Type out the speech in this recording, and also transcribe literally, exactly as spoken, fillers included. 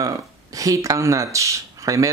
Hate ang notch. Okay,